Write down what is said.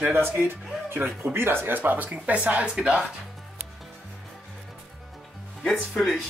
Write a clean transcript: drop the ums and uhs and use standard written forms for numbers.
Schnell das geht. Ich dachte, ich probiere das erstmal, aber es ging besser als gedacht. Jetzt fülle ich